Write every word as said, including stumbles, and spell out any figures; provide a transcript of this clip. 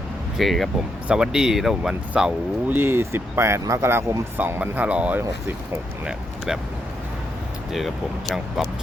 โอเคครับผม สวัสดีนะผมวันเสาร์ ยี่สิบแปด มกราคม สองพันห้าร้อยหกสิบหก นะครับ เจอกับผมช่างป๊อป